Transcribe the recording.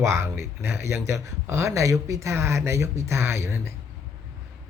ว่างอีกนะยังจะอ๋อนายกพิธานายกพิธาอยู่นั่นแหละ